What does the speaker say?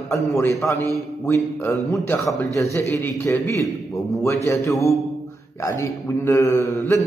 الموريتاني، وين المنتخب الجزائري كبير ومواجهته يعني وين لن.